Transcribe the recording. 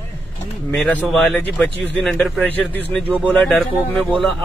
मेरा सवाल है जी, बच्ची उस दिन अंडर प्रेशर थी, उसने जो बोला डर खौफ में बोला।